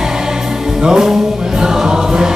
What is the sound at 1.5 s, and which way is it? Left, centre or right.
Choir, centre.